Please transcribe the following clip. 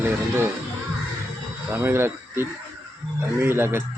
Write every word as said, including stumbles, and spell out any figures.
இருந்து தமிழகத்தில் தமிழகத்தில்.